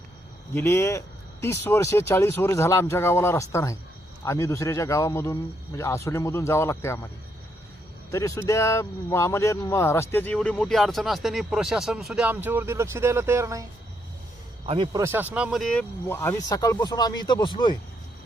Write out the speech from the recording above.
गेले 30 वर्षे, 40 वर्ष झाला आमच्या गावाला रस्ता नाही. आम्ही दुसऱ्याच्या गावामधून, म्हणजे आसोलीमधून जावं लागते आम्हाला. तरीसुद्धा आम्हाला रस्त्याची एवढी मोठी अडचण असताना प्रशासनसुद्धा आमच्यावरती लक्ष द्यायला तयार नाही. आम्ही प्रशासनामध्ये, आम्ही सकाळपासून आम्ही इथं बसलोय.